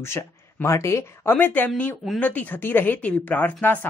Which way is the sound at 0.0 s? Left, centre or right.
Left.